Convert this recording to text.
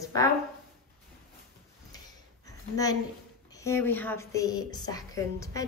As well. And then here we have the second